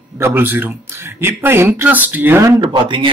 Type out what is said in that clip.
00. இப்போ interest earned பாத்தீங்க.